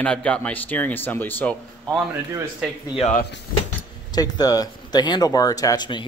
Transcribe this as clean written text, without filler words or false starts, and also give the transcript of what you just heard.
I've got my steering assembly. So all I'm going to do is take the handlebar attachment.